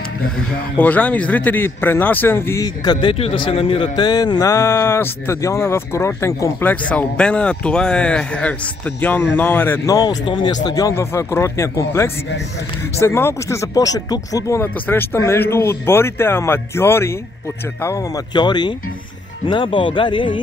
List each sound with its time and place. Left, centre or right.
0.7 s speech: centre